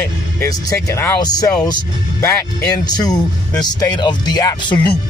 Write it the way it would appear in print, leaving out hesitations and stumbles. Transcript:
Is taking ourselves back into the state of the absolute.